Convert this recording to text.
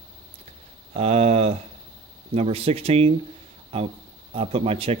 Number 16, I put my check